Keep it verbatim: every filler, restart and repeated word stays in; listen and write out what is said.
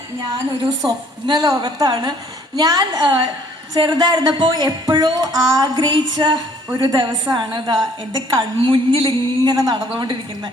ഞാനൊരു സ്വപ്ന ലോകത്താണ്. ഞാൻ ആ, ചെറുതായിരുന്നപ്പോൾ എപ്പോഴോ ആഗ്രഹിച്ച ഒരു ദിവസമാണ് ഇതാ എന്റെ കൺമുന്നിൽ ഇങ്ങനെ നടന്നുകൊണ്ടിരിക്കുന്നത്.